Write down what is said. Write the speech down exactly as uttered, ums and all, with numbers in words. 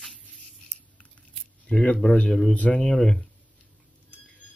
Привет, братья революционеры.